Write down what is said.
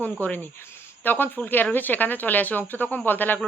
খুন করিনি। তখন ফুলকি আর রোহিত সেখানে চলে আসে। অংশু তখন বলতে লাগলো,